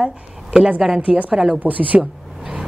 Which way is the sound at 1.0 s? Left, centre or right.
Right.